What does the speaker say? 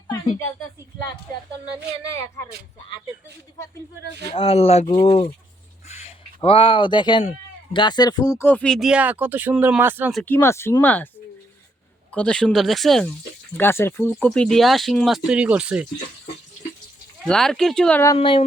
পানি ডালতাছি ফ্লাক্সটা তোর না নিয়ে না খারাপ হয়েছে, হাতে তো যদি ফাতিল পড়ে যায়। আল্লাহ গো, ওয়াও, দেখেন গাছের ফুলকপি দিয়া কত সুন্দর মাছ রাঁধছে। কি মাছ? শিং মাছ। কত সুন্দর দেখছেন, গাছের ফুলকপি দিয়া শিং মাছ তৈরি করছে। লার্কির চুলা রান্নায়।